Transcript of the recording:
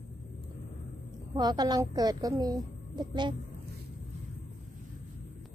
หัวกำลังเกิดก็มีเล็กๆ